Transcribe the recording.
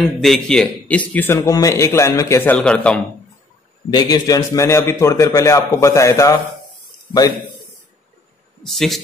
देखिए इस क्वेश्चन को मैं एक लाइन में कैसे हल करता हूं। देखिए स्टूडेंट्स, मैंने अभी थोड़ी देर पहले आपको बताया था भाई 6।